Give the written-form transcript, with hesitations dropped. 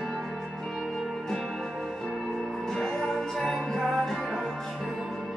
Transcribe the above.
왜 언젠간 이렇게.